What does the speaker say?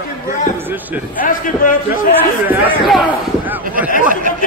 Position. Ask him, bro. Ask him.